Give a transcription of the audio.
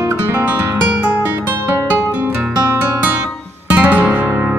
(no speech)